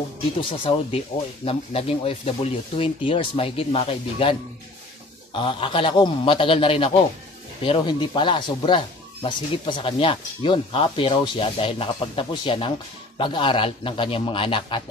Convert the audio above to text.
Dito sa Saudi, naging OFW 20 years mahigit, mga kaibigan. Akala ko matagal na rin ako, pero hindi pala, sobra. Mas higit pa sa kanya. Yun, happy raw siya dahil nakapagtapos siya ng pag-aaral ng kanyang mga anak. At